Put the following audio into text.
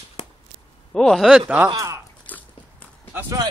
Oh, I heard that. That's right.